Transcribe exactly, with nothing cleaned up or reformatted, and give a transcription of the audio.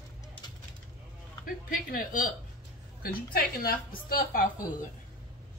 Be picking it up because you taking off the stuff off of it.